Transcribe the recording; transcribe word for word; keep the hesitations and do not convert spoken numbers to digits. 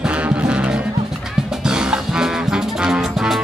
(no speech)